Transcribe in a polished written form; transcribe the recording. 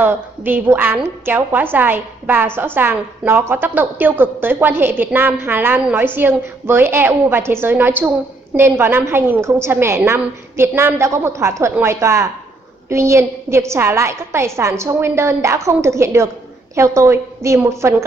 Vì vụ án kéo quá dài và rõ ràng nó có tác động tiêu cực tới quan hệ Việt Nam-Hà Lan nói riêng với EU và thế giới nói chung, nên vào năm 2005, Việt Nam đã có một thỏa thuận ngoài tòa. Tuy nhiên, việc trả lại các tài sản cho nguyên đơn đã không thực hiện được. Theo tôi, vì một phần.